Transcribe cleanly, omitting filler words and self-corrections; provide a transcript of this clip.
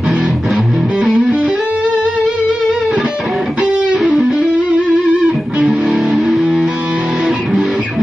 (no speech)